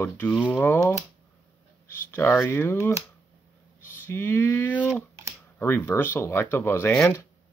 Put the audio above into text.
Duo, Staryu, Seal, a reversal Electabuzz, and